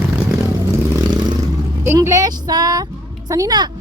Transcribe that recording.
English sa sanina.